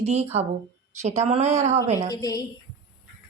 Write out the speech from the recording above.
দিয়েই খাবো, সেটা মনে হয় আর হবে না। দেই।